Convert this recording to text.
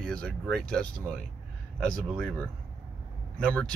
Is a great testimony as a believer. Number